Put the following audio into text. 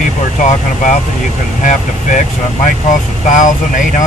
People are talking about that you can have to fix, and it might cost $1,000, $800.